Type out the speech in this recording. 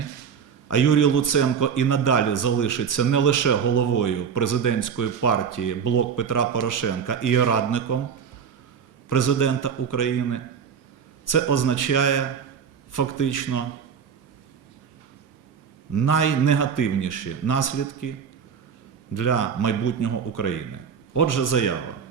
А Юрій Луценко і надалі залишиться не лише головою президентської партії «Блок Петра Порошенка» і радником президента України. Це означає фактично найнегативніші наслідки для майбутнього України. Отже, заява.